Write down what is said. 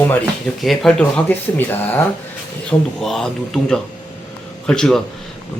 마리 이렇게 팔도록 하겠습니다. 손도 와, 눈동자 갈치가.